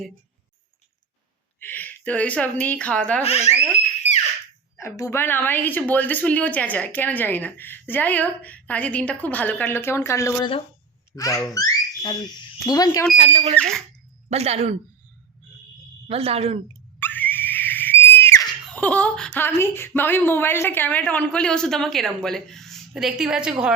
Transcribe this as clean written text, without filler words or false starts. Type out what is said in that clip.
তো এইসব নিয়েই খাওয়া দাওয়া হয়ে গেল। আর বুবান আমায় কিছু বলতে শুনলি ও চেঁচায়, কেন জানি না। যাই হোক, আজকে দিনটা খুব ভালো কাটলো। কেমন কাটলো বলে দাও। দারুণ। দারুণ। বুবান কেমন কাটলো বলে দাও। বল দারুণ, বল দারুণ। ও আমি মোবাইলটা ক্যামেরাটা অন করলে ও শুধু আমাকে এরম বলে। তো দেখতেই পাচ্ছ ঘর।